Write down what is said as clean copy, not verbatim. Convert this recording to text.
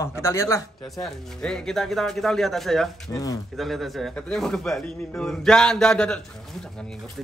Kita lihatlah. Dasar ini. Kita lihat aja ya. Kita lihat aja ya. Katanya mau ke Bali ini, Nur. Enggak. Kamu jangan ngingetin.